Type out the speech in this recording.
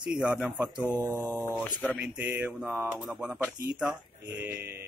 Sì, abbiamo fatto sicuramente una buona partita e